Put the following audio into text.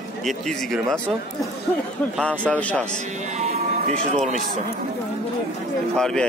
720 so'm, 560, 560 so'm. Farbi.